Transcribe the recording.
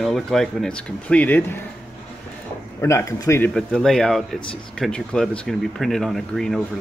It'll look like when it's completed, or not completed, but the layout, it's country club is going to be printed on a green overlay.